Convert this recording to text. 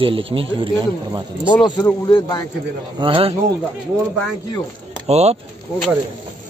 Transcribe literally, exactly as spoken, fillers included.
Ellik ming yurgan, hurmatli do'stlar. Monosini ulay bankka beraman. Aha. Noldan. Nol banki yo'q. Hop. O qarang.